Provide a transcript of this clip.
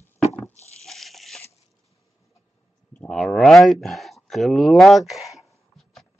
All right. Good luck.